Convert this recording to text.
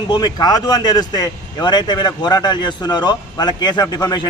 భూమి కాదు అని తెలిస్తే ఎవరైతే వీళ్ళకి పోరాటాలు చేస్తున్నారో వాళ్ళ case of defamation.